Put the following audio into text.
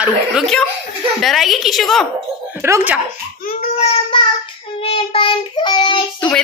रुकियो, डराएगी किशु को, रुक जा। तू मेरे।